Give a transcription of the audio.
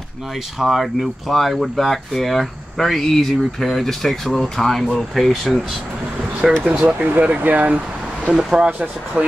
Nice hard new plywood back there. Very easy repair, just takes a little time, a little patience. So everything's looking good again. In the process of cleaning.